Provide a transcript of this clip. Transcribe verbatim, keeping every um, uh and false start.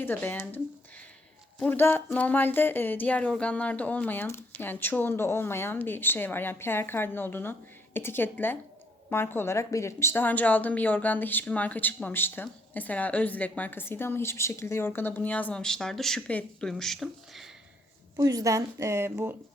Da beğendim. Burada normalde e, diğer yorganlarda olmayan, yani çoğunda olmayan bir şey var. Yani Pierre Cardin olduğunu etiketle marka olarak belirtmiş. Daha önce aldığım bir yorganda hiçbir marka çıkmamıştı. Mesela Özdilek markasıydı ama hiçbir şekilde yorgana bunu yazmamışlardı. Şüphe duymuştum. Bu yüzden e, bu